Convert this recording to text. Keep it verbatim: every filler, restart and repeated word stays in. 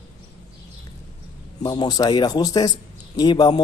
Vamos a ir a ajustes y vamos.